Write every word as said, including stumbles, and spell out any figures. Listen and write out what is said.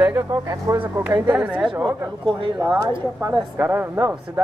Pega qualquer coisa, qualquer endereço e joga. No correio lá e aparece. Cara, não, se dá.